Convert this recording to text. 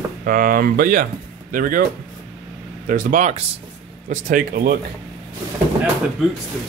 But yeah, there we go. There's the box. Let's take a look at the boots.